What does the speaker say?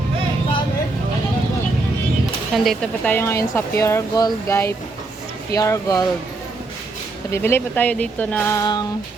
Nandito po tayo ngayon sa Puregold, guys. Puregold. So, bibili po tayo dito ng